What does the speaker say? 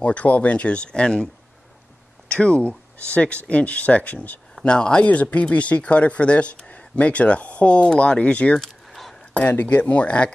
or 12 inches and 2 6-inch sections. Now I use a PVC cutter for this. Makes it a whole lot easier and to get more accurate.